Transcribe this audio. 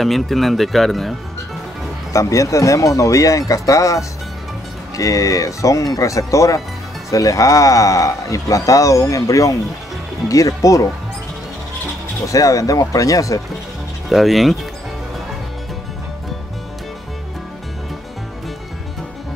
También tienen de carne, ¿eh? También tenemos novillas encastradas que son receptoras. Se les ha implantado un embrión Gyr puro. O sea, vendemos preñeces. Está bien.